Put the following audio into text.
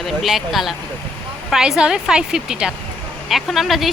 Black colour, price হবে 550 টাকা। এখন আমরা যে